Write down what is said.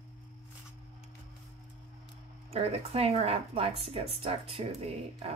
Or the cling wrap likes to get stuck to the